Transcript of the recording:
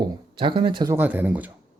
작으면 최소가 되는 거죠.